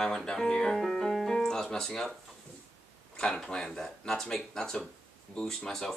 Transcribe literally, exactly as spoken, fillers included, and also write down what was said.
I went down here. I was messing up. Kind of planned that. Not to make, not to boost myself.